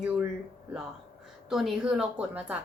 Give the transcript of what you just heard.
ยูลเหรอ ตัวนี้คือเรากดมาจาก